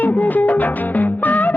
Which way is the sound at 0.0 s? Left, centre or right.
Left.